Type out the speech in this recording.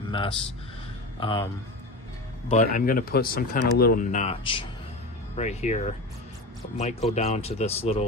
Mess. But I'm gonna put some kind of little notch right here. It might go down to this little